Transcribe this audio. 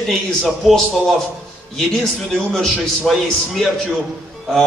Из апостолов, единственный умерший своей смертью.